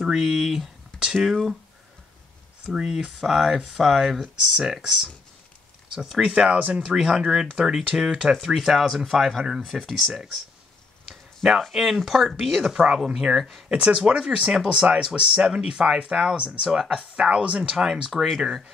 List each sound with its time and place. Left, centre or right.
0.0 s speech: centre
2.7 s speech: centre
6.5 s speech: centre
11.1 s a sound: centre
11.7 s speech: centre
13.7 s speech: centre
16.6 s speech: centre
17.0 s speech: right
18.1 s speech: centre